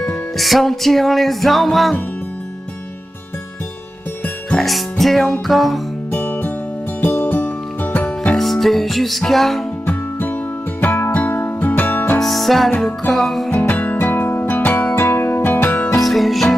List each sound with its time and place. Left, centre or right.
0.0 s music: centre
4.6 s music: centre
6.1 s music: left
8.4 s music: centre
9.8 s music: left
12.2 s music: centre
13.5 s music: left
16.0 s music: centre